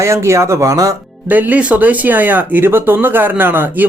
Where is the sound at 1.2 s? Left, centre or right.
Right.